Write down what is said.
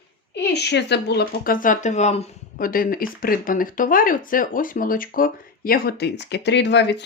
І ще забула показати вам один із придбаних товарів, це ось молочко яготинське. 3,2%